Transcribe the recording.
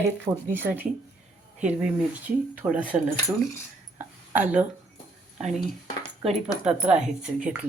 आहेत फोडणीसाठी हिरवी मिरची, थोडासा लसूण, आलं आणि कढीपत्ता तर आहेच घेतले.